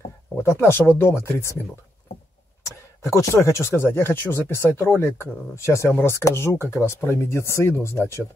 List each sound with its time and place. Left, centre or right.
0.4 s speech: left
3.2 s speech: left